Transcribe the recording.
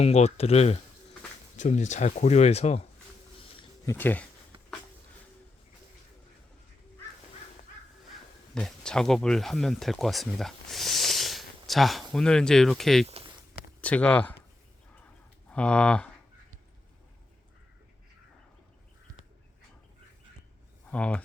것들을 좀 잘 고려해서 이렇게 작업을 하면 될 것 같습니다. 자, 오늘 이제 이렇게 제가